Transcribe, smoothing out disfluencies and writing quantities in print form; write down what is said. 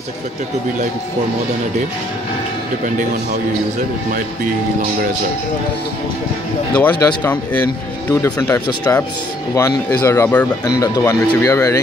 It's expected to be like for more than a day, depending on how you use it. It might be longer as well. The watch does come in two different types of straps. One is a rubber and the one which we are wearing.